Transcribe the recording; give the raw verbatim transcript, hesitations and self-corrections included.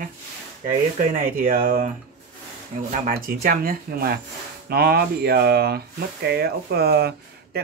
Cái cây này thì uh, em cũng đang bán chín trăm nhé, nhưng mà nó bị uh, mất cái ốc uh,